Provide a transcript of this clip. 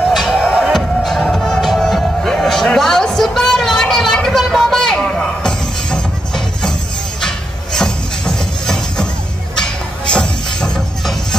Wow, super, what a wonderful moment.